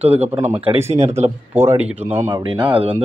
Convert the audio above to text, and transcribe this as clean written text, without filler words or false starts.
கொடுத்ததுக்கப்புறம் நம்ம கடைசி நேரத்தில் போராடிக்கிட்டு இருந்தோம் அப்படின்னா அது வந்து